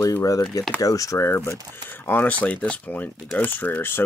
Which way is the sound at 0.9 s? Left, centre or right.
Left.